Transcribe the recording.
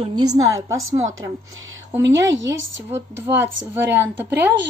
Не знаю, посмотрим. У меня есть вот два варианта пряжи.